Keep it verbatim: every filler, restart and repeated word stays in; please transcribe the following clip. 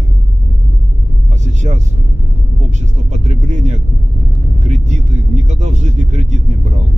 А сейчас общество потребления, кредиты. Никогда в жизни кредит не брал.